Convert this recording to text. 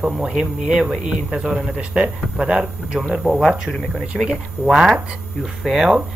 مهم نیه و این انتظار نداشته، پدر جمله با what شروع می‌کنه. چی می‌گه؟ What you feel.